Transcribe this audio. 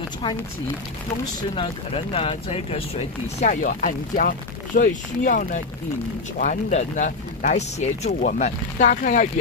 船籍，同时呢，可能呢这个水底下有暗礁，所以需要呢引船人呢来协助我们。大家看一下。